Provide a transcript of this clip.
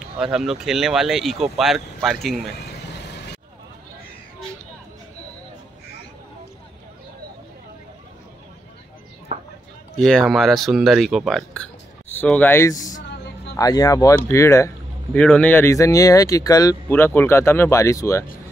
और हम लोग खेलने वाले हैं eco park parking में। ये है हमारा सुंदर eco park. So guys, आज यहाँ बहुत भीड़ है। भीड़ होने का रीज़न ये है कि कल पूरा कोलकाता में बारिश हुआ है।